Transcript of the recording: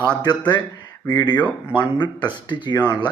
ആദ്യത്തെ വീഡിയോ മണ്ണ് ടെസ്റ്റ് ചെയ്യാനുള്ള.